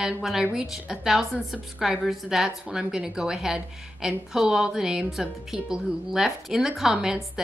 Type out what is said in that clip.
And when I reach 1,000 subscribers, that's when I'm going to go ahead and pull all the names of the people who left in the comments.